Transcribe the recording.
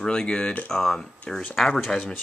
Really good. There's advertisements.